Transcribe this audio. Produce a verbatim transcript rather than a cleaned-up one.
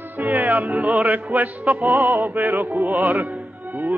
E allora questo povero cuor.